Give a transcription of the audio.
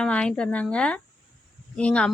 வாங்கிட்டு வந்தாங்க. எங்கள்.